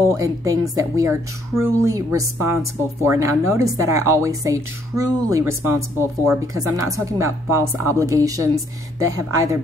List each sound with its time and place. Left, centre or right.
0.1 s speech: centre